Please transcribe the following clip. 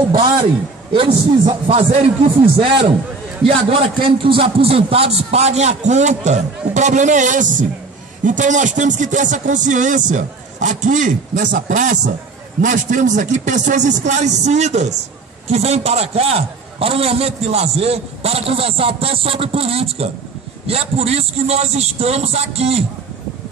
Roubarem, eles fazerem o que fizeram e agora querem que os aposentados paguem a conta. O problema é esse. Então nós temos que ter essa consciência. Aqui, nessa praça, nós temos aqui pessoas esclarecidas que vêm para cá para um momento de lazer, para conversar até sobre política. E é por isso que nós estamos aqui.